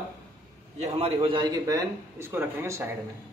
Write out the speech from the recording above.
ये हमारी हो जाएगी बैन, इसको रखेंगे साइड में।